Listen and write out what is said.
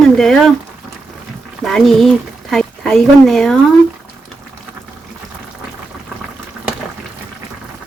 했는데요. 많이 다 익었네요.